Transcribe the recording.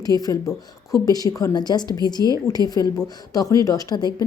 উঠিয়ে ফেলবো। খুব বেশিক্ষণ না, জাস্ট ভিজিয়ে উঠিয়ে ফেলবো। তখনই রসটা দেখবেন।